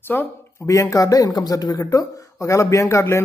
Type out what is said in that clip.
So బియ్యం కార్డే income certificate. ఒకవేళ బియ్యం కార్డు లేని